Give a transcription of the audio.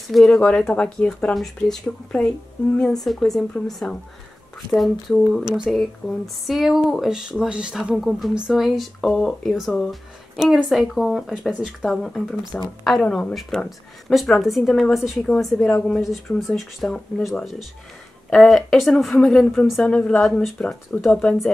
Ver agora, eu estava aqui a reparar nos preços que eu comprei imensa coisa em promoção. Portanto, não sei o que aconteceu, as lojas estavam com promoções ou eu só engracei com as peças que estavam em promoção. I don't know, mas pronto. Mas pronto, assim também vocês ficam a saber algumas das promoções que estão nas lojas. Esta não foi uma grande promoção, na verdade, mas pronto, o top antes.